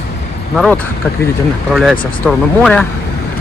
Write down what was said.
Народ, как видите, направляется в сторону моря.